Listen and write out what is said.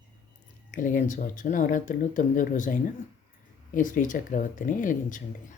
వెలిగించవచ్చు. నవరాత్రులు 9వ రోజైనా ఈ శ్రీచక్రవర్తిని వెలిగించండి.